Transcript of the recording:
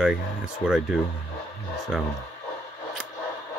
That's what I do. So.